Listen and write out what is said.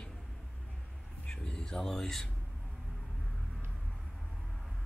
Show you these alloys.